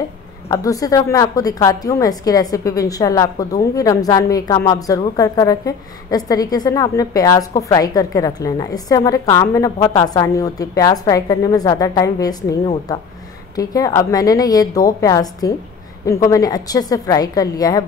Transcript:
अब दूसरी तरफ मैं आपको दिखाती हूँ, मैं इसकी रेसिपी भी इंशाल्लाह आपको दूंगी। रमज़ान में ये काम आप ज़रूर कर कर रखें। इस तरीके से ना आपने प्याज को फ्राई करके रख लेना, इससे हमारे काम में ना बहुत आसानी होती है। प्याज फ्राई करने में ज़्यादा टाइम वेस्ट नहीं होता, ठीक है। अब मैंने ना ये 2 प्याज थी, इनको मैंने अच्छे से फ्राई कर लिया है।